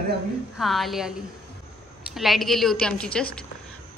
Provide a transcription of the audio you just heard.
हां, आली आली. लाईट गेली होती आमची जस्ट.